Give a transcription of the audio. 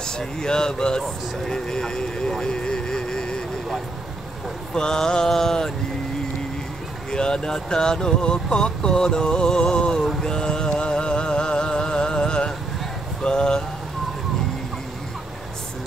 幸せ。ファニー、あなたの心がファニー。